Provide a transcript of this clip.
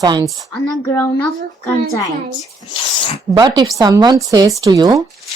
On the ground of conscience. But if someone says to you,